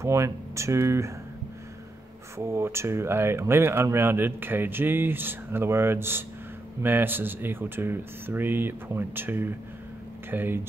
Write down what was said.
0.2428. I'm leaving it unrounded kgs. In other words, mass is equal to 3.2 kg.